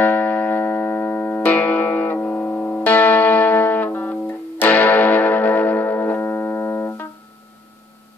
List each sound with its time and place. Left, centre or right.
0.0 s music: left